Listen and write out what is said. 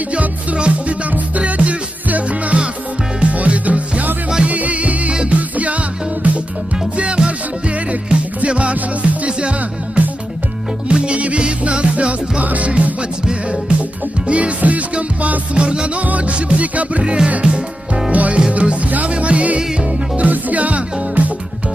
Придет срок, ты там встретишь всех нас. Ой, друзья вы мои, друзья, где ваш берег, где ваша стезя? Мне не видно звезд ваших во тьме, или слишком пасмурно ночь в декабре. Ой, друзья вы мои, друзья.